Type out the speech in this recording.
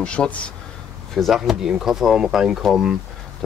Schutz für Sachen, die im Kofferraum reinkommen.